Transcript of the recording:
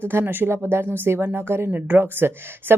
તથા નશીલા પદાર્થનું સેવન ન કરે અને ડ્રગ્સ.